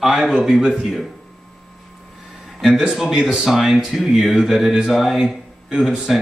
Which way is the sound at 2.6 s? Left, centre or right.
Centre.